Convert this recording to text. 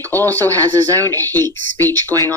Also has his own hate speech going on.